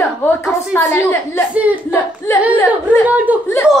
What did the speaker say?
لا، كروس طالع. لا لا لا لا لا، رونالدو. لا.